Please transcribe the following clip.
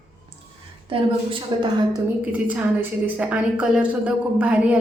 तर बघू शकत आहात तुम्ही किती छान असे दिसत आहे आणि कलरसुद्धा खूप भारी.